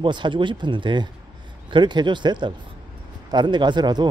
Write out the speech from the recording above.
뭐 사주고 싶었는데 그렇게 해줘서 됐다고. 다른 데 가서라도.